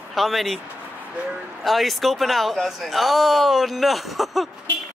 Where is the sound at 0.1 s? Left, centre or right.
Centre.